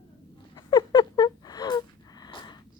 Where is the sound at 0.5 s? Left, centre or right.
Centre.